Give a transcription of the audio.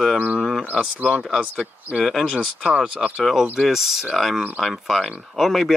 As long as the engine starts after all this, I'm fine. Or maybe